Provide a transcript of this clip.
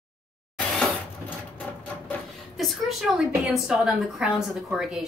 The screw should only be installed on the crowns of the corrugation.